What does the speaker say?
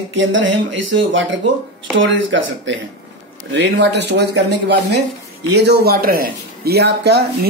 के अंदर हम इस वाटर को स्टोरेज कर सकते हैं। Rain water storage करने के बाद में ये जो वाटर है ये आपका।